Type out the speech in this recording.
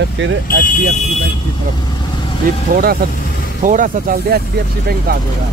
फिर HDFC bank की तरफ। ये थोड़ा सा चल दे, HDFC bank आ जाएगा।